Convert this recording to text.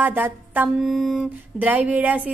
దత్తం ద్రవిడ.